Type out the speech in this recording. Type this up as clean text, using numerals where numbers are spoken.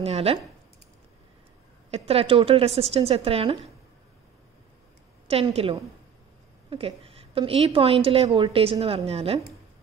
പറഞ്ഞാൽ എത്ര? Total resistance എത്രയാണ്? 10 കിലോ. ഓക്കെ, അപ്പം ഈ പോയിന്റിലെ വോൾട്ടേജ് എന്ന് പറഞ്ഞാൽ